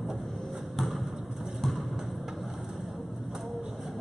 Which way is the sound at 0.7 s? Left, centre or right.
Centre.